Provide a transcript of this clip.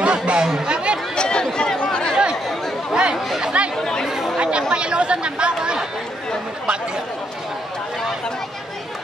បាទ។ ចាំបាយឡូសិនចាំបោកហើយ។ បាច់ទៀត។